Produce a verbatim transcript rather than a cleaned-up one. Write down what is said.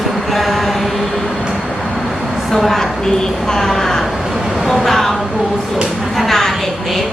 ไกล สวัสดีค่ะ พวกเราครูศูนย์พัฒนาเด็กเล็ก